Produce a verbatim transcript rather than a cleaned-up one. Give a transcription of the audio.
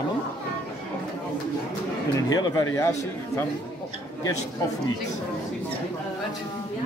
In een hele variatie van kerst of niet.